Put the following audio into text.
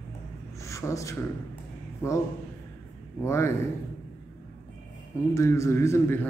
Faster. Well, why? There is a reason behind.